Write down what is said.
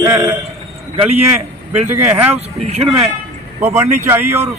गलियाँ, बिल्डिंगें हैं उस पोजीशन में वो बननी चाहिए और।